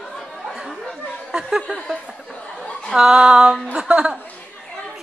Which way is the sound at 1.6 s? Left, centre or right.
Centre.